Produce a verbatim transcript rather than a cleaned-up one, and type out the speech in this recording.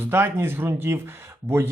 Здатність ґрунтів, бо